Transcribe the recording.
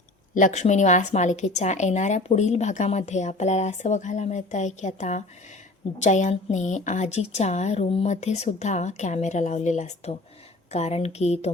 लक्ष्मी निवास मालिकेच्या येणाऱ्या पुढील भागामध्ये आपल्याला असं बघायला मिळतं आहे की आता जयंतने आजीच्या रूममध्ये सुद्धा कॅमेरा लावलेला असतो, कारण की तो.